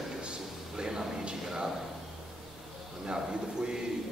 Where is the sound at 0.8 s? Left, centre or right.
Centre.